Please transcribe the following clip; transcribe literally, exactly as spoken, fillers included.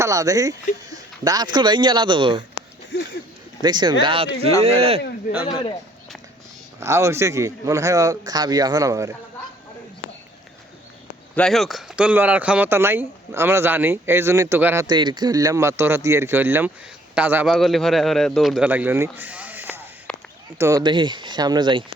শালা দেখি দাঁত খুব ভেঙে গেলা দেবো। দেখছেন দাঁত কি আর হচ্ছে কি মনে হয় ও খাবি এখন আমার। যাই হোক, তোর লড়ার ক্ষমতা নাই আমরা জানি, এই জন্যই তোকার হাতে এর করলাম বা তোর হাতে এর করলাম। তাজা বাগলি ভরে ভরে দৌড় দেওয়া লাগলো নি। তো দেখি সামনে যাই।